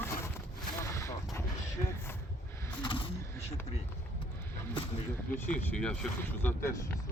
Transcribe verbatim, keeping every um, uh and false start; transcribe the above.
Так, ще і, і ще три. Я включив, ще я ще хочу за те, що.